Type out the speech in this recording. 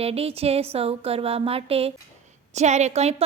Ready છે સર્વ કરવા માટે. જ્યારે કંઈ પણ.